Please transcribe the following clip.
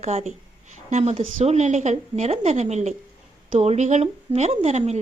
நமது சூழ்நிலைகள் நிரந்தரமில்லை, தோல்விகளும் நிரந்தரமில்லை.